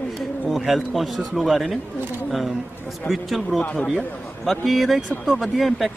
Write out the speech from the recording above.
اوہ ہیلتھ کانشس لوک آ رہے نیں، سپریچوئل گروتھ ہو رہی ہے۔ باقی ایہدا اک سب توں ودھیا امپیکٹ۔